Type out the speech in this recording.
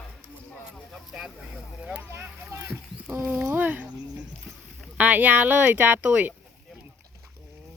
โอ้ย อะยาเลยจ้าตุ้ย